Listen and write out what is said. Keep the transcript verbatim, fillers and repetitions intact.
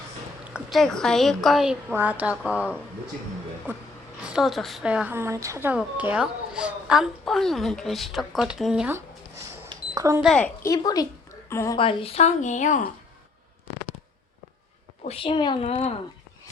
갑자기 가위가위보 하다가 뭐 찍는 거야? 없어졌어요. 한번 찾아볼게요. 안방이 먼저 있었거든요. 그런데 이불이 뭔가 이상해요. 보시면은.